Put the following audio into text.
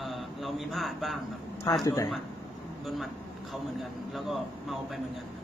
เรามีพลาดบ้างครับ พลาดจุดไหน โดนหมัดเขาเหมือนกัน แล้วก็เมาไปเหมือนกันครับ